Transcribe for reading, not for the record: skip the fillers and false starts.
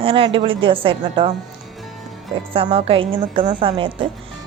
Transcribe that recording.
അങ്ങനെ അടിപൊളി ദിവസമായിരുന്നു കേട്ടോ. എക്സാമൊക്കെ കഴിഞ്ഞ് നിൽക്കുന്ന സമയത്ത്.